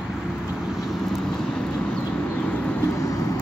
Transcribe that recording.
(no speech)